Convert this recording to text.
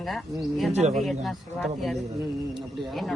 என் தம்பி ஹெட்மாஸ்டர் வாத்தியார். அப்படியா?